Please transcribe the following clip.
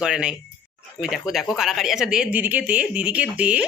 করে নাই। ওই দেখো দেখো কারাকারি। আচ্ছা দে দিদিকে, দে দিদিকে দে।